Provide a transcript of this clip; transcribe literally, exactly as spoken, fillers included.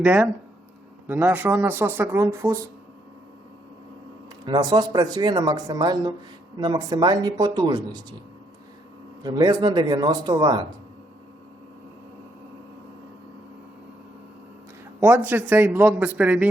Йде до нашого насоса Grundfos. Насос працює на максимальну, на максимальній потужності, приблизно дев'яносто ват. Отже, цей блок безперебійного